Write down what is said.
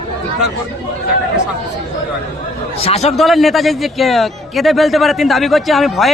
উদ্ধার করবে, এলাকাকে শান্তি শৃঙ্খলা রাখবে। শাসক দলের নেতা যে কেঁদে ফেলতে পারে, তিনি দাবি করছে আমি ভয়ে।